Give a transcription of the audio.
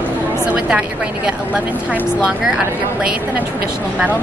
So with that, you're going to get 11 times longer out of your blade than a traditional metal.